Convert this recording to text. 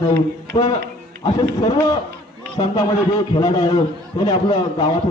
नाही, पण असे सर्व संघामध्ये जे खेळाडू आहेत त्यांनी आपलं गावाचं.